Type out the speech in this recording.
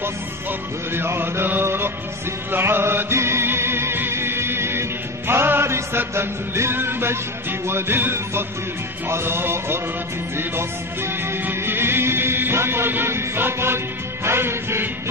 الصخر على رأس العادين، حارسة للمجد وللفخر على أرض فلسطين. صفد صفد.